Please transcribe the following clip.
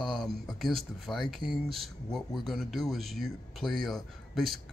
Against the Vikings, what we're going to do is you play a basic.